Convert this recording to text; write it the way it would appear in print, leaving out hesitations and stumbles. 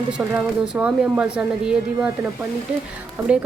சொல்கிறாங்க. இதோ சுவாமி அம்பாள் சன்னதியை தீபார்த்தனை பண்ணிவிட்டு அப்படியே.